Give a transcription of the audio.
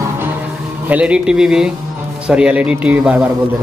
LED TV भी, sorry LED TV बार बार बोल दे रहा।